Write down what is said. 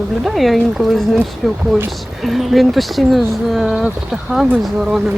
Наблюдаю, я інколи з ним спілкуюсь. Він постійно з птахами, з воронами.